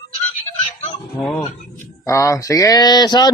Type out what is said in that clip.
Oo. Ah, sige, son.